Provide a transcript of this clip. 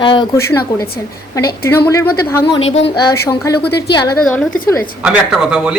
ঘোষণা করেছেন। মানে তৃণমূলের মধ্যে ভাঙন এবং সংখ্যালঘুদের কি আলাদা দল হতে চলেছে? আমি একটা কথা বলি।